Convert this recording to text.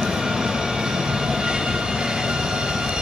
(no speech)